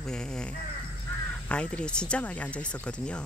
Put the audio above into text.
아이들이 진짜 많이 앉아 있었거든요.